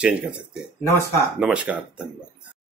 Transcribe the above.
Change कर सकते हैं। नमस्कार। नमस्कार, धन्यवाद।